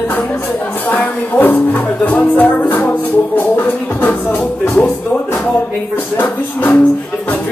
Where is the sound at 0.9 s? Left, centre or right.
Left.